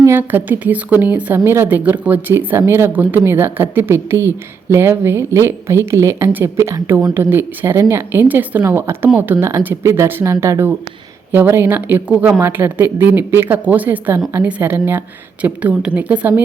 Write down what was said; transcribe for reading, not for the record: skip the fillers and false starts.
కత్తి తీసుకుని సమీరా దగ్గరకు వచ్చి సమీరా గొంతు మీద కత్తి పెట్టి లేవే లే పైకి లే అని చెప్పి అంటూ ఉంటుంది. శరణ్య ఏం చేస్తున్నావో అర్థమవుతుందా అని చెప్పి దర్శన్ అంటాడు. ఎవరైనా ఎక్కువగా మాట్లాడితే దీన్ని పీక కోసేస్తాను అని శరణ్య చెప్తూ ఉంటుంది. ఇక సమీర.